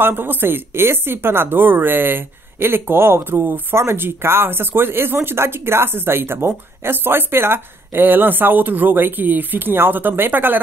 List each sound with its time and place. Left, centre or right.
0.0 s speech: right